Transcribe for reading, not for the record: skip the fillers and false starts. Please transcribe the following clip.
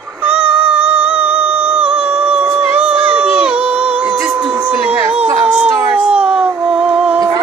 Is this dude finna have 5 stars?